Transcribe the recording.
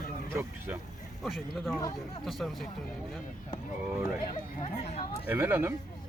Çok güzel. O şekilde devam ediyorum. Tasarım sektöründeyim yine. Alright. Emel Hanım?